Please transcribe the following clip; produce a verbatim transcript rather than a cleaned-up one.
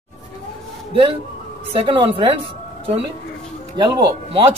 Then second one friends, చూడండి, elbow.